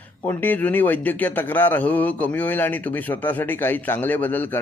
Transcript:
कोणतीही जुनी वैद्यकीय तक्रार हळूहळू कमी होईल आणि तुम्ही स्वतःसाठी काही चांगले बदल.